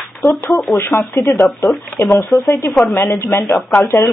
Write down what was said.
তথ্য ও সংস্কৃতি দপ্তর এবং Society for Management of Cultural.